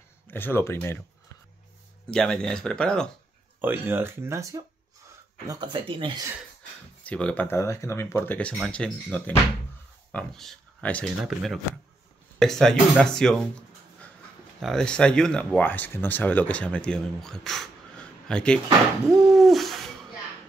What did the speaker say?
Eso es lo primero. Ya me tienes preparado. Hoy no he ido al gimnasio. Unos calcetines. Sí, porque pantalones que no me importe que se manchen, no tengo. Vamos a desayunar primero, claro. Desayunación. La desayuna. Buah, es que no sabe lo que se ha metido mi mujer. Puf. Hay que... Uf.